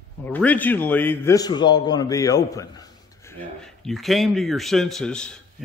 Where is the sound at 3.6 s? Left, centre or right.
Centre.